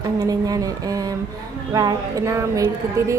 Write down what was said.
അങ്ങനെ ഞാൻ മെഴുകുതിരി.